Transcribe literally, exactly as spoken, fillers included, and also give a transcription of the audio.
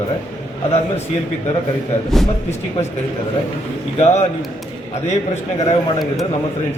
ಅದಾದ್ಮೇಲೆ C L P ಥರ ಕರೀತಾ ಇದ್ದಾರೆ ಮತ್ತು ಡಿಸ್ಟಿಕ್ ವೈಸ್ ಕರೀತಾ ಇದ್ದಾರೆ. ಈಗ ನೀವು ಅದೇ ಪ್ರಶ್ನೆಗೆ ಅರೈವ್ ಮಾಡಂಗಿದ್ರೆ ನಮ್ಮ ಹತ್ರ.